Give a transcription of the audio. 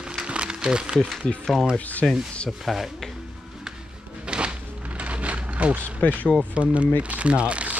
They're 55 cents a pack. Oh, special offer on the mixed nuts.